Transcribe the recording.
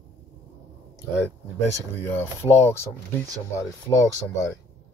Right? You basically flog some, beat somebody, flog somebody.